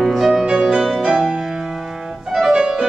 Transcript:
(no speech)